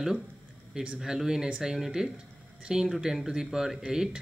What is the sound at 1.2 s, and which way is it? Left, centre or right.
Speech, centre.